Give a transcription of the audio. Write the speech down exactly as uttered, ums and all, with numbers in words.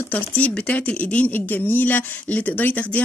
الترطيب بتاعه الايدين الجميلة اللي تقدري تاخديها.